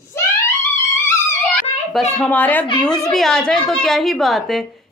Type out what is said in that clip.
बस हमारे व्यूज़ भी आ जाए तो क्या ही बात है।